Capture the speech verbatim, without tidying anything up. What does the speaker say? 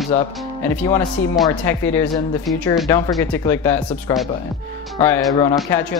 Up. And if you wanna see more tech videos in the future, don't forget to click that subscribe button. All right, everyone, I'll catch you.